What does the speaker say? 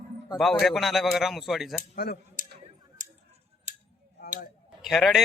बावऱ्या पण आलाय बघा रामोसवाडीचा. हॅलो. खेराडे.